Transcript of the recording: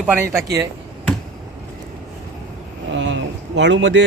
पाण्याची टाकी आहे. वाळूमध्ये.